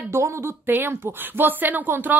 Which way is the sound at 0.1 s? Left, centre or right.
Right.